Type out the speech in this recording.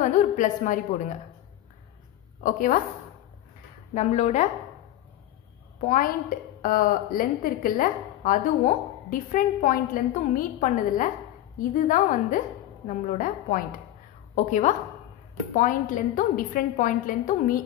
வந்து ஒரு ப்ளஸ் மாதிரி போடுங்க. ஓகேவா? நம்மளோட பாயிண்ட் லென்த் இருக்குல்ல, அதுவும் டிஃப்ரெண்ட் பாயிண்ட் லென்த்தும் மீட் பண்ணுதில்ல, இதுதான் வந்து நம்மளோட பாயிண்ட். ஓகேவா? Point லென்த்தும் different point லென்த்தும்.